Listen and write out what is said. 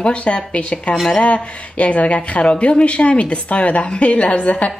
باشه پیش کمره یک ذره خرابی ها می‌شه، همی دستای آدم میلرزه.